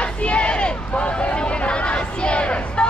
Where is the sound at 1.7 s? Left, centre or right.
Left.